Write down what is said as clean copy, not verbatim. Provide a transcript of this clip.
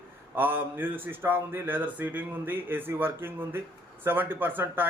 Music system ఉంది, leather seating ఉంది, AC working ఉంది, 70%.